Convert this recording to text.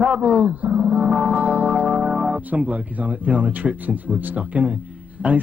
Some bloke has been on a trip since Woodstock, isn't he? And he's